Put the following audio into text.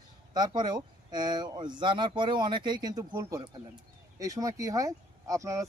তারপরেও জানার পরেও অনেকেই কিন্তু ভুল করে ফেলেন। এই সময় কি হয়, আপনারা